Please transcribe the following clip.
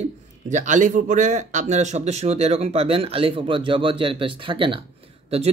যে আলিফ উপরে আপনারা শব্দের শুরুতে এরকম পাবেন, আলিফ উপরে জবর জের পেশ থাকে না। তো যদি